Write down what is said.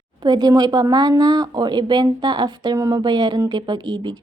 Pwede mo ipamana or ibenta after mo mabayaran kay Pag-ibig.